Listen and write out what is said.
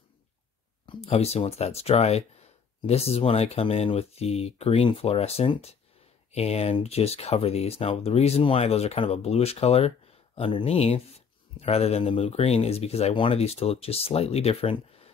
Obviously, once that's dry, this is when I come in with the green fluorescent and just cover these. Now, the reason why those are kind of a bluish color underneath rather than the Moot Green is because I wanted these to look just slightly different.